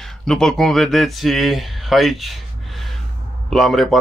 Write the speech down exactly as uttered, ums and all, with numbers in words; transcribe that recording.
După cum vedeți, aici l-am reparat.